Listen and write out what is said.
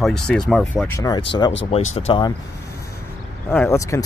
All you see is my reflection. All right, so that was a waste of time. All right, let's continue.